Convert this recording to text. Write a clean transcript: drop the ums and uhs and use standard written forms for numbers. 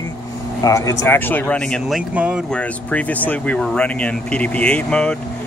It's actually running in link mode, whereas previously we were running in PDP-8 mode.